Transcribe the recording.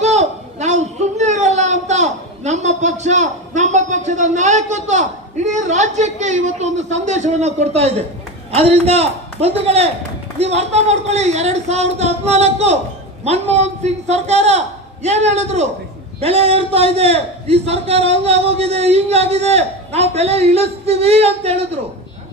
ನಾವು ಸುಮ್ಮನೆ ಇರಲ್ಲ ಅಂತ ನಮ್ಮ ಪಕ್ಷ, ನಮ್ಮ ಪಕ್ಷದ ನಾಯಕತ್ವ ಇಡೀ ರಾಜ್ಯಕ್ಕೆ ಇವತ್ತು ಒಂದು ಸಂದೇಶವನ್ನು ಕೊಡ್ತಾ ಇದೆ. ಆದ್ರಿಂದ ಬಂಧುಗಳೇ, ನೀವು ಅರ್ಥ ಮಾಡ್ಕೊಳ್ಳಿ, 2014 ಮನಮೋಹನ್ ಸಿಂಗ್ ಸರ್ಕಾರ ಏನ್ ಹೇಳಿದ್ರು? ಬೆಲೆ ಏರ್ತಾ ಇದೆ, ಈ ಸರ್ಕಾರ ಹಂಗಾಗೋಗಿದೆ, ಹಿಂಗಾಗಿದೆ, ನಾವು ಬೆಲೆ ಇಳಿಸ್ತೀವಿ ಅಂತ ಹೇಳಿದ್ರು.